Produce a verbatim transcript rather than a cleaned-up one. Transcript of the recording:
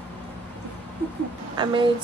I made